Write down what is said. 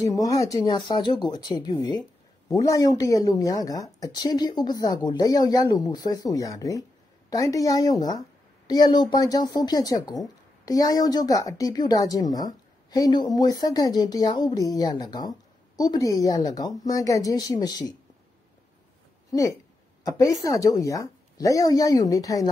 မောဟကြေညာစာချုပ်ကိုအခြေပြု၍မူလရုံးတရားလိုများကအချင်းဖြစ်ဥပစာကိုလက်ရောက်ရလိုမှုစွဲဆိုရာတွင်တိုင်းတရားရုံးကတရားလိုပိုင်ကြောင်းဆုံးဖြတ်ချက်ကိုတရားရုံးချုပ်ကအတည်ပြုထားခြင်းမှာဟိန္ဒူအမွေဆက်ခံခြင်းတရားဥပဒေအရ၎င်းဥပဒေအရ၎င်းမှန်ကန်ခြင်းရှိမရှိ။နှစ်အပိစာချုပ်အရလက်ရောက်ရယူနေထိုင်